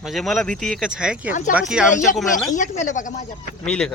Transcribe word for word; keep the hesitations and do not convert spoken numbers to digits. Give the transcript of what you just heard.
म्हणजे मला भीती एकच आहे की बाकी आमच्या कोंबड्यांना एक मेलं बघा माझ्या. मिले का?